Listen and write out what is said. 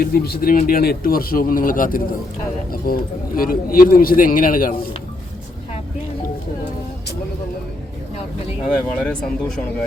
ഒരു നിമിഷത്തിന് വേണ്ടിയാണ് 8 വർഷവും നിങ്ങൾ കാത്തിരുന്നത്. അപ്പോൾ ഈ ഒരു നിമിഷത്തെ എങ്ങനെയാണ് കാണുന്നത്? ഹാപ്പിയാണ് നോർമലി. അതെ, വളരെ സന്തോഷമാണ്.